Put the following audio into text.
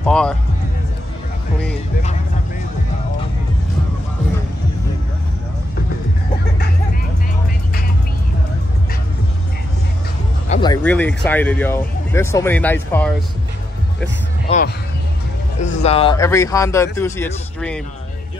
Bar. Clean. I'm like really excited, yo. There's so many nice cars. This is every Honda enthusiast's dream.